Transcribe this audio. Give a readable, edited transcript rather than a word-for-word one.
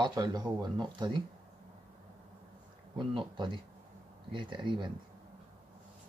اللي هو النقطة دي والنقطة دي اللي هي تقريبا دي.